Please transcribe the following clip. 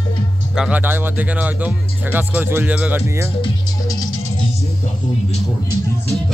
কাকা ড্রাইভার দেখে নাও, একদম ঝেঁকাস করে চলে যাবে গাড়ি নিয়ে।